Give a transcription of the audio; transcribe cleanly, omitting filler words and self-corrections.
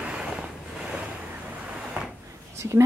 So you can